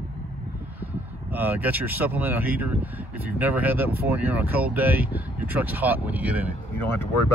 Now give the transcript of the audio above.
Got your supplemental heater. If you've never had that before and you're on a cold day, your truck's hot when you get in it. You don't have to worry about